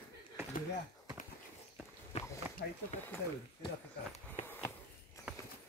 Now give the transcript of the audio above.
खायचं.